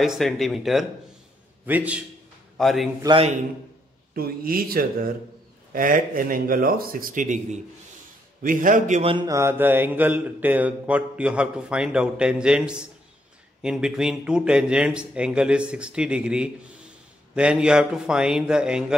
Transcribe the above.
Centimeter, which are inclined to each other at an angle of 60 degree. We have given the angle, what you have to find out, tangents in between two tangents, angle is 60 degree. Then you have to find the angle.